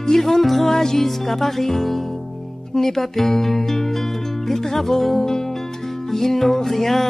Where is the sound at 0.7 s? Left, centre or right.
Centre.